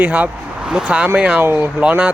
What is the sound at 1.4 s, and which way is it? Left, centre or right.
Speech, right.